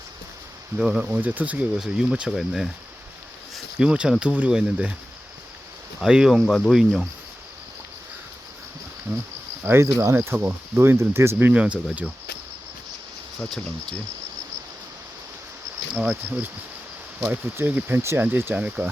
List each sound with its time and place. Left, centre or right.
0.8 s speech: centre
1.0 s speech: right
1.7 s speech: centre
3.8 s speech: centre
6.0 s speech: centre
9.6 s speech: right
11.6 s speech: centre
16.0 s speech: centre
17.2 s speech: right
17.9 s speech: right